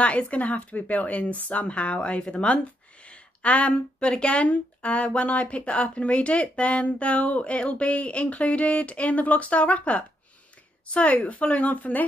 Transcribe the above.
That is going to have to be built in somehow over the month. But again, when I pick that up and read it, then it'll be included in the Vlogstyle wrap-up. So following on from this,